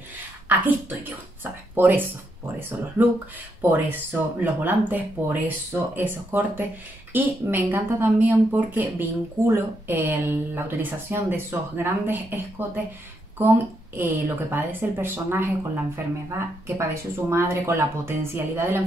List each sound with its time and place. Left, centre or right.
0.5 s speech: right